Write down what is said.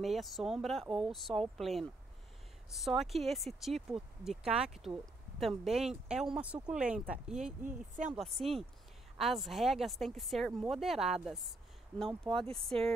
Meia sombra ou sol pleno. Só que esse tipo de cacto também é uma suculenta e sendo assim, as regas têm que ser moderadas. Não pode ser.